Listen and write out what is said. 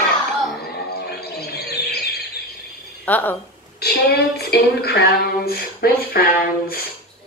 Uh-oh. Kids in crowns with frowns.